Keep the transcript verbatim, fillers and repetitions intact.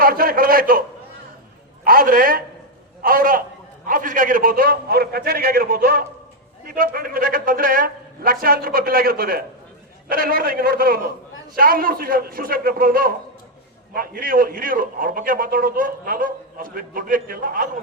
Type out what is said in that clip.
ಅಡಚಣೆ ಕಳೆದಾಯ್ತು. ಆದ್ರೆ ಅವರ ಆಫೀಸ್ಗಾಗಿರ್ಬೋದು, ಅವರ ಕಚೇರಿಗಾಗಿರ್ಬೋದು, ಬೇಕಂತಂದ್ರೆ ಲಕ್ಷಾಂತರ ರೂಪಾಯಿ ಬಿಲ್ ಆಗಿರ್ತದೆ. ನಾನು ನೋಡಿದೆ, ಹಿಂಗೆ ನೋಡ್ತಾರೆ ಅವನು ಶಾಮನೂರ್ ಶಿವಶಂಕರಪ್ಪನವನು ಹಿರಿಯ ಹಿರಿಯರು. ಅವ್ರ ಬಗ್ಗೆ ಮಾತಾಡೋದು ನಾನು ಅಷ್ಟು ದೊಡ್ಡ ವ್ಯಕ್ತಿ ಅಲ್ಲ, ಆದ್ರೂ.